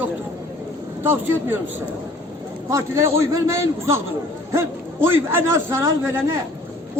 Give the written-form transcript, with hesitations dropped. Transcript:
Yoktur. Tavsiye etmiyorum size. Partilere oy vermeyin, uzak durun. Hep oy en az zarar verene.